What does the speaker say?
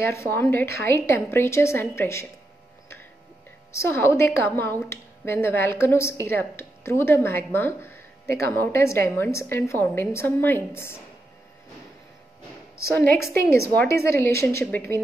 They are formed at high temperatures and pressure. So how they come out? When the volcanoes erupt through the magma, they come out as diamonds and found in some mines. So next thing is, what is the relationship between